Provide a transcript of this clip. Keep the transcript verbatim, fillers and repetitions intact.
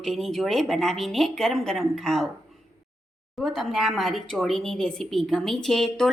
રોટલીની જોડે બનાવીને ગરમ ગરમ ખાઓ. જો તમને આ મારી ચોળીની રેસીપી ગમી છે તો